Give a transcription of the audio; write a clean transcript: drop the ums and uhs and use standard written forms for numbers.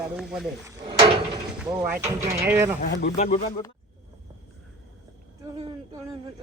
અડવું પડે. બહુ વાંચી ક્યાં આવ્યો. દૂધમાં દૂધમાં દૂધમાં.